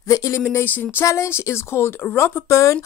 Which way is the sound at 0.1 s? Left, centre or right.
Left.